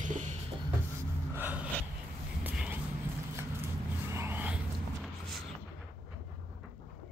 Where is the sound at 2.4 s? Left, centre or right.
Centre.